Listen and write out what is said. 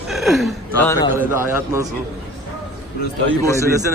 Tahtakale'de hayat nasıl? Ya İbo söylesene.